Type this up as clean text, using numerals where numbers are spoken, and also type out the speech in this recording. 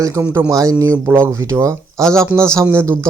Welcome to my new blog video. আজ আপনার সামনে দুর্দান্ত।